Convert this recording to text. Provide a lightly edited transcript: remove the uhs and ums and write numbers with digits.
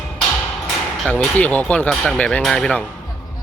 ตั้งเวทีหัวคนครับตั้งแบบง่ายๆพี่น้อง